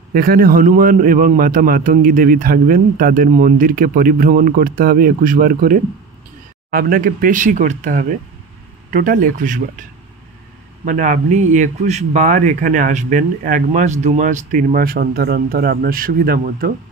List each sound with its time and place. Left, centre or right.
0.1 s speech: right
10.9 s speech: right